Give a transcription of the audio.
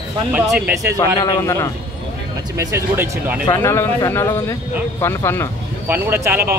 మంచి message. Fun ఎలా ఉందన్న? మంచి మెసేజ్ కూడా ఇచ్చిండు. ఫన్ ఎలా ఉంది? ఫన్ ఎలా ఉంది? ఫన్ ఫన్ కూడా చాలా బాగుంది.